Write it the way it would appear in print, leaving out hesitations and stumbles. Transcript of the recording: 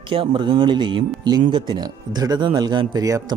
മിക്ക മൃഗങ്ങളിലെയും ലിംഗത്തിന് ദൃഢത നൽകാൻ പര്യാപ്തമായ.